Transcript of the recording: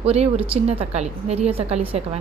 ஒரே ஒரு சின்ன தக்காளி, நிறைய தக்காளி சேர்க்க வேணாம்.